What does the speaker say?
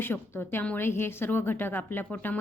शकतो. त्यामुळे हे सर्व घटक आपल्या पोटामध्ये.